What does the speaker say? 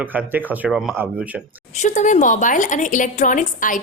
ખાતે ખસેડવામાં આવ્યું છે. શું તમે મોબાઈલ અને ઇલેક્ટ્રોનિક્સ?